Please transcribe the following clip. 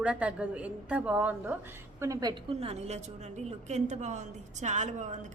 కూడా తగ్గదు. ఎంత బాగుందో. ఇప్పుడు నేను పెట్టుకున్నాను, ఇలా చూడండి లుక్ ఎంత బాగుంది, చాలా బాగుంది.